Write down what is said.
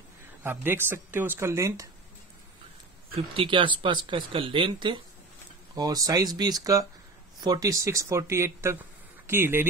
आप देख सकते हो इसका लेंथ 50 के आसपास का इसका लेंथ है और साइज भी इसका 46-48 तक की लेडीज।